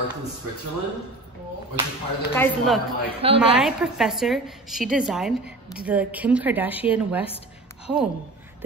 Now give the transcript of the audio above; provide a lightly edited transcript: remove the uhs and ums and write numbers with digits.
In Switzerland, which is part of the reason why Guys, look, I'm like, my professor, she designed the Kim Kardashian West home.